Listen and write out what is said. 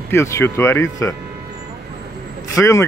Пипец, что творится. Цены.